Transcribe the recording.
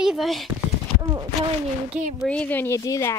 I'm telling you, you can't breathe when you do that.